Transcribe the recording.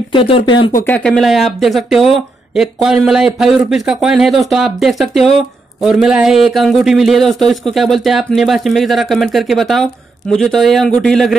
के तौर पे हमको क्या क्या मिला है आप देख सकते हो। एक कॉइन मिला है, 5 रुपीज का कॉइन है दोस्तों, आप देख सकते हो। और मिला है एक अंगूठी मिली है दोस्तों, इसको क्या बोलते हैं अपने भाषा में जरा कमेंट करके बताओ, मुझे तो ये अंगूठी लग रही।